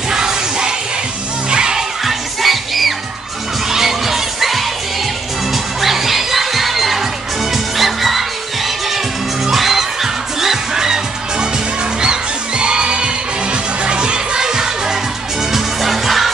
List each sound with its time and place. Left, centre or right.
0.1 s music: centre
2.0 s music: centre
9.5 s music: centre
15.5 s music: centre